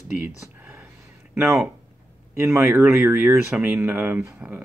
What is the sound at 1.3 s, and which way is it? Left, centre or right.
Speech, right.